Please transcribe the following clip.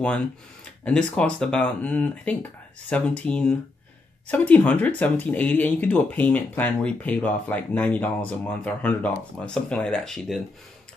One, and this cost about I think 1700, 1780, and you could do a payment plan where you paid off like $90 a month or $100 a month, something like that. She did.